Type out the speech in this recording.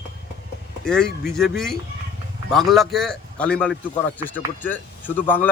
এই বিজেপি বাংলাকে কালিমালিপ্ত করার চেষ্টা করছে। শুধু বাংলা।